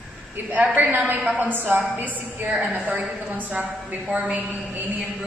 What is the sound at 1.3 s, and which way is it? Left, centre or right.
A woman's voice, right.